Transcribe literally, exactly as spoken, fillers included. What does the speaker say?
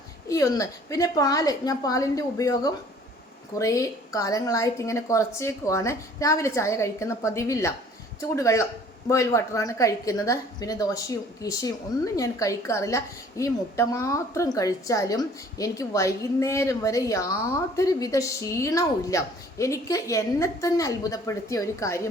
ഈ ഒന്ന്. പിന്നെ പാല്, ഞാൻ പാലിന്റെ ഉപയോഗം കുറേ കാലങ്ങളായിട്ട് ഇങ്ങനെ കുറച്ചേക്കുവാണ്. രാവിലെ ചായ കഴിക്കുന്ന പതിവില്ല. ചൂടുവെള്ളം, ബോയിൽ വാട്ടറാണ് കഴിക്കുന്നത്. പിന്നെ ദോശയും കീശയും ഒന്നും ഞാൻ കഴിക്കാറില്ല. ഈ മുട്ട മാത്രം കഴിച്ചാലും എനിക്ക് വൈകുന്നേരം വരെ യാതൊരുവിധ ക്ഷീണവുമില്ല. എനിക്ക് എന്നെ തന്നെ അത്ഭുതപ്പെടുത്തിയ ഒരു കാര്യം.